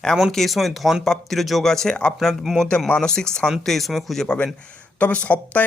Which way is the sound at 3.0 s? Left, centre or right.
Centre.